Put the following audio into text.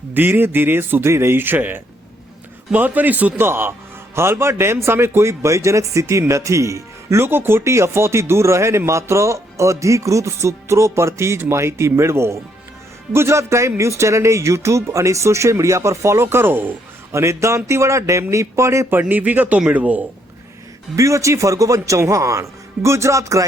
ધીરે ધીરે સુધરી રહી છે. મહત્વની સૂચના: હાલમાં ડેમ સામે કોઈ ભયજનક સ્થિતિ નથી. લોકો ખોટી અફવાઓથી દૂર રહે અને માત્ર અધિકૃત સૂત્રો પરથી જ માહિતી મેળવો. ગુજરાત ક્રાઇમ ન્યૂઝ ચેનલને યુટ્યુબ અને સોશિયલ મીડિયા પર ફોલો કરો અને દાંતીવાડા ડેમની પડે પડની વિગતો મેળવો. Bureau chief Hargovind Chauhan, Gujarat crime.